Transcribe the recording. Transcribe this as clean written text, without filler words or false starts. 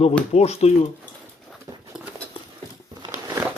Новою поштою.